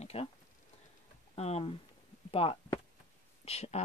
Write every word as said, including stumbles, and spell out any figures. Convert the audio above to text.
Um, but.